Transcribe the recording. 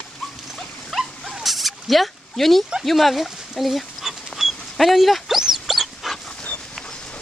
Viens, Yoni, Yuma, viens. Allez, viens. Allez, on y va.